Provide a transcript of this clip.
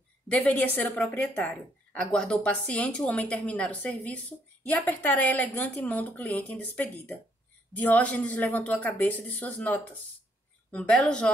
Deveria ser o proprietário. Aguardou paciente o homem terminar o serviço e apertar a elegante mão do cliente em despedida. Diógenes levantou a cabeça de suas notas. Um belo jovem.